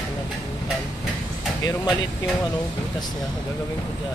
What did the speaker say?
Pinalibutan. Pero maliit yung ano, butas niya. Gagawin ko dyan.